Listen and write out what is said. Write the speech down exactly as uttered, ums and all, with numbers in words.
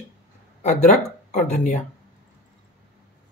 अदरक और धनिया।